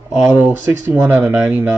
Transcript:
Auto, 61 out of 99.